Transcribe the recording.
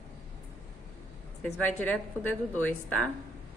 Vocês vai direto pro dedo 2, tá?